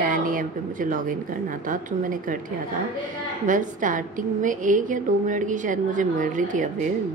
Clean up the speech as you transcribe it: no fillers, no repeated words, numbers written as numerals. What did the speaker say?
10 AM पे मुझे login करना था, तो मैंने कर दिया था। वेल, स्टार्टिंग में 1 या 2 मिनट की शायद मुझे मिल रही थी अवेल।